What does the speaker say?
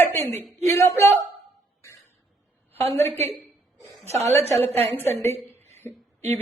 పట్టింది. ఈ లోపల అందరికీ చాలా చాలా thanks అండి. ఈ